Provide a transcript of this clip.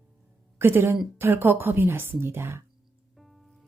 그들은 덜컥 겁이 났습니다.